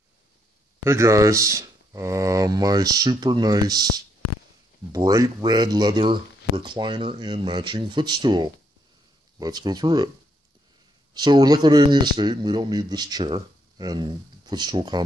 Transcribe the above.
Hey guys, my super nice bright red leather recliner and matching footstool. Let's go through it. So we're liquidating the estate and we don't need this chair and footstool.